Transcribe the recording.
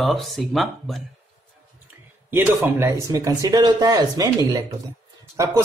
Of sigma 1। ये दो formula है, इसमें कंसीडर होता है, इसमें निग्लेक्ट होता है। आपको।